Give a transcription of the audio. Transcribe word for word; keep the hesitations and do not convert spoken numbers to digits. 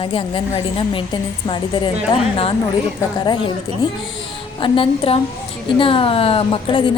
ಅಂಗನವಾಡಿನ maintenance ಮಾಡಿದ್ದಾರೆ ಅಂತ ನಾನು ನೋಡಿರೋ ಪ್ರಕಾರ ಹೇಳ್ತೀನಿ. ನಂತರ ಇನ್ನು ಮಕ್ಕಳ ದಿನ.